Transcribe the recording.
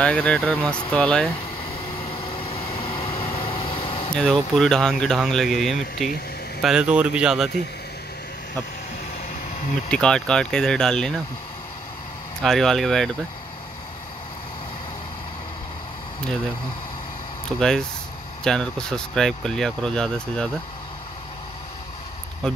Greater मस्त वाला है। ये देखो पूरी ढांग की ढांग लगी हुई है मिट्टी की। पहले तो और भी ज़्यादा थी, अब मिट्टी काट काट के इधर डाल ली ना आरीवाल के बेड पे। ये देखो। तो गाइस चैनल को सब्सक्राइब कर लिया करो ज़्यादा से ज़्यादा। और।